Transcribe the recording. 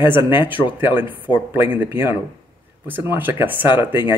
Has a natural talent for playing the piano? Você não acha que a Sarah tem